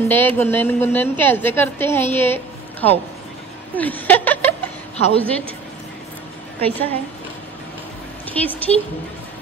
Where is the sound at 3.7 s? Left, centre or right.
Centre.